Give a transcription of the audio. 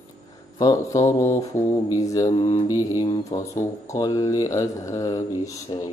فاعترفوا بذنبهم فسحقا لأصحاب السعير.